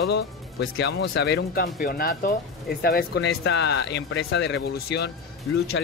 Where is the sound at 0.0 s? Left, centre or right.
Left.